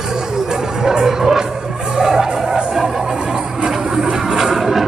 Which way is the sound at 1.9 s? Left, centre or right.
Centre.